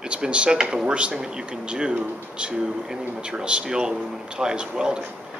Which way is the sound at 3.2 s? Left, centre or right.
Centre.